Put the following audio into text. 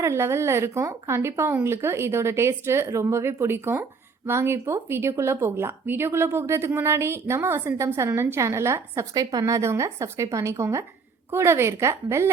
லெவலில் இருக்கும். கண்டிப்பாக உங்களுக்கு இதோட டேஸ்ட்டு ரொம்பவே பிடிக்கும். வாங்க இப்போது வீடியோக்குள்ளே போகலாம். வீடியோக்குள்ளே போகிறதுக்கு முன்னாடி நம்ம வசந்தம் சரவணன் சேனலை சப்ஸ்கிரைப் பண்ணாதவங்க சப்ஸ்கிரைப் பண்ணிக்கோங்க. கூடவே இருக்க பெல்